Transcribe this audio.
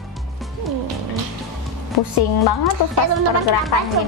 Pusing banget tuh pas pergerakan gini.